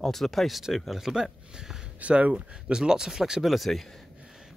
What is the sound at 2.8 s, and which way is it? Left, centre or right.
Speech, centre.